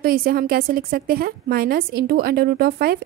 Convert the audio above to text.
तो इसे हम कैसे लिख सकते हैं, minus into under root of 5।